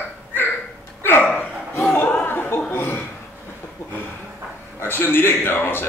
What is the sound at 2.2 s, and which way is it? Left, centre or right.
Chuckle, left.